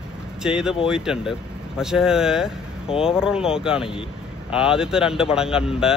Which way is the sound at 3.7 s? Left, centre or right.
Centre.